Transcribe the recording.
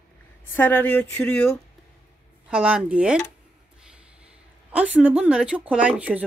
Sararıyor, çürüyor falan diye. Aslında bunlara çok kolay bir çözüm.